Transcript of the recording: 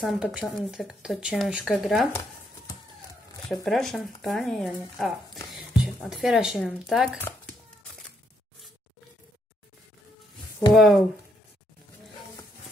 Sam początek to ciężka gra. Przepraszam, panie Janie. A, otwiera się ją tak. Wow.